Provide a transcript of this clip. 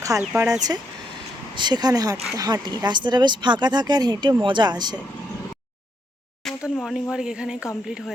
খালপাড় আছে, সেখানে হাঁটি। রাস্তাটা বেশ ফাঁকা থাকে আর হেঁটে মজা আসে। মতন মর্নিং ওয়াক এখানেই কমপ্লিট হয়ে।